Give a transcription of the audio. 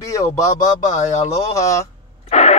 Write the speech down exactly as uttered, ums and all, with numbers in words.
B O, bye, bye, bye. Aloha.